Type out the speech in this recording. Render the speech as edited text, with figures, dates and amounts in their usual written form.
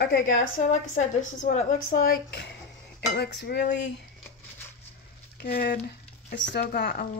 Okay guys, so like I said, this is what it looks like. It looks really good. It's still got a